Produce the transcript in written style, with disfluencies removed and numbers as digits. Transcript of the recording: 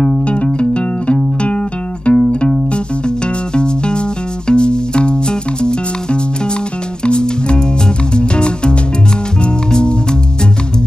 (no speech)